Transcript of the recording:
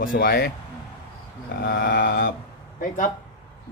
สวยครับ ไปกับ